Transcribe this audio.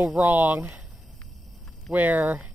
Wrong where.